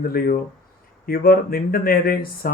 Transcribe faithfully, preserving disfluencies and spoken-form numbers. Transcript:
ഇല്ലയോ? ഇവർ നിന്റെ നേരെ.